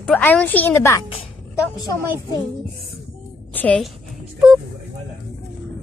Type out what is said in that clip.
But I want to see in the back. Don't show my face. Okay. Boop.